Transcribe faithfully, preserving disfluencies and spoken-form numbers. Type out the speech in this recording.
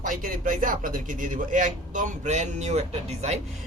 পাইকারি প্রাইসে আপনাদেরকে দিয়ে দিব। একদম ব্র্যান্ড নিউ একটা ডিজাইন।